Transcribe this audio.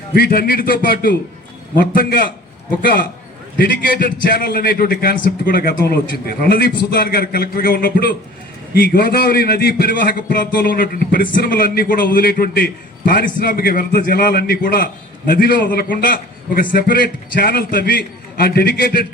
వీటన్నిటితో పాటు మొత్తంగా ఒక డెడికేటెడ్ ఛానల్ అనేటువంటి కాన్సెప్ట్ కూడా గతంలో వచ్చింది. రణదీప్ సుధాన్ గారు కలెక్టర్గా ఉన్నప్పుడు ఈ గోదావరి నదీ పరివాహక ప్రాంతంలో ఉన్నటువంటి పరిశ్రమలన్నీ కూడా వదిలేటువంటి పారిశ్రామిక వ్యర్థ జలాలన్నీ కూడా నదిలో వదలకుండా ఒక సెపరేట్ ఛానల్ తవ్వి ఆ డెడికేటెడ్